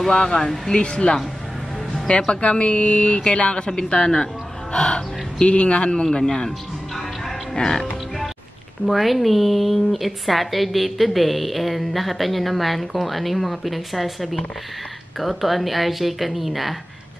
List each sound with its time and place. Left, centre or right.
0.1 s a woman's voice: left
4.7 s speech: left
6.2 s a woman's voice: centre
7.5 s a woman's voice: left
8.9 s a woman's voice: centre